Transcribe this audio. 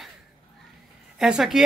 Essa aqui